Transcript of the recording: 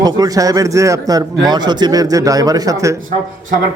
ফখরুল সাহেবের যে আপনার মহাসচিবের যে ড্রাইভারের সাথে সাভার।